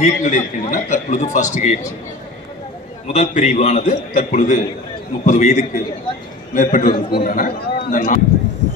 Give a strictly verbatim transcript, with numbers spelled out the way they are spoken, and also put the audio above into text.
ஹீட்கள் இருக்கின்றன. தற்பொழுது first heat முதல் பிரிவானது தற்பொழுது முப்பது வயதுக்கு மேற்பட்டவர்களுக்கு உண்டான இந்த.